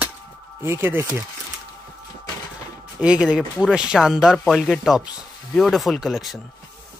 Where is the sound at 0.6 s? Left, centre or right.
Right.